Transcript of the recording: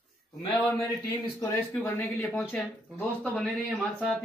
तो मैं और मेरी टीम इसको रेस्क्यू करने के लिए पहुंचे हैं। तो दोस्तों बने रहिए हमारे साथ।